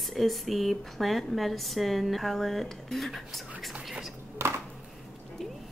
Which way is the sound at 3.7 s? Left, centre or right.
Centre.